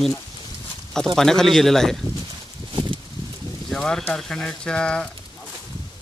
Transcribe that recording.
आता पाण्याखाली गेलेला आहे. जवाहर कारखान्याच्या.